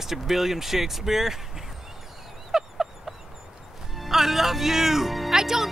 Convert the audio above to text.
Mr. Billiam Shakespeare. I love you! I don't